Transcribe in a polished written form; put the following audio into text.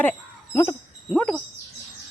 ഇങ്ങോട്ട് വാ, ഇങ്ങോട്ട് വാ.